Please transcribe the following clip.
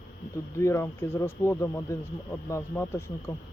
Тут дві рамки з розплодом, одна з маточником.